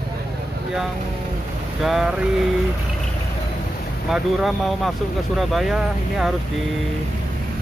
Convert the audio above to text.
Yang dari Madura mau masuk ke Surabaya ini harus di.